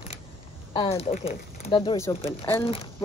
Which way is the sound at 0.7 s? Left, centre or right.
Centre.